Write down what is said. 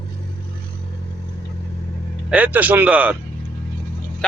এই তো সুন্দর।